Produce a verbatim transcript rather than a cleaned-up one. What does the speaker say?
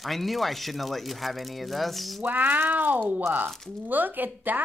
I knew I shouldn't have let you have any of this. Wow. Look at that.